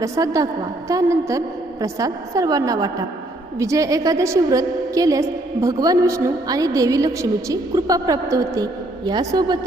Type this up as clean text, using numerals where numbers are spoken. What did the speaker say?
प्रसाद दाखवा. त्यानंतर प्रसाद सर्वांना वाटा. विजय एकादशी व्रत केल्यास भगवान विष्णू आणि देवी लक्ष्मीची कृपा प्राप्त होते. यासोबतच.